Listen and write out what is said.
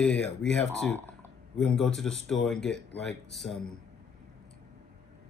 Yeah. We have to. We're gonna go to the store and get like some.